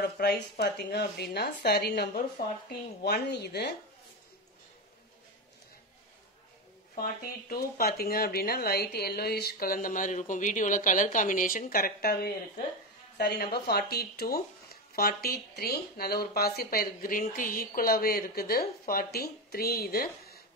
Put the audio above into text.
Price பார்த்தீங்க அப்படின்னா sorry number 41 இது. 42 பார்த்தீங்க அப்படின்னா லைட் எல்லோயிஷ் கலந்த மாதிரி இருக்கும். வீடியோவில் கலர் காம்பினேஷன் கரெக்டாகவே இருக்கு. Saree number 42, 43 நல்ல ஒரு பாசிப்பயிர் கிரீனுக்கு ஈக்குவலாகவே இருக்குது. 43 இது.